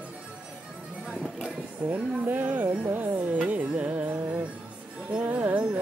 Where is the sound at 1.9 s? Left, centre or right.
Right.